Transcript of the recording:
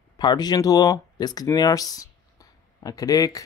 Partition tool, DiskGenius, I click.